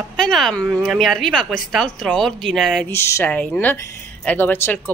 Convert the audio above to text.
Appena mi arriva quest'altro ordine di Shein, dove c'è il